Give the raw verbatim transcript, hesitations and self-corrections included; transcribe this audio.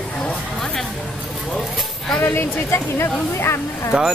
Mỡ hành. Caroline chưa chắc gì nó cũng với anh. Có.